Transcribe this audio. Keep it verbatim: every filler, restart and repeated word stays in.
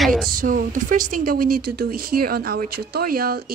Right, so the first thing that we need to do here on our tutorial